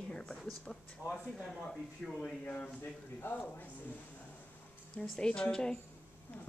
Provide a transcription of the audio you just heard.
Here, but it was booked. Oh, I think they might be purely decorative. Oh, I see. There's the H&J.